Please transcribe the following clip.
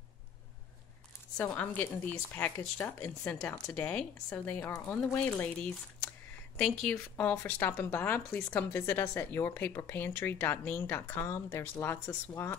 So I'm getting these packaged up and sent out today. So they are on the way, ladies. Thank you all for stopping by. Please come visit us at yourpaperpantry.ning.com. There's lots of swaps.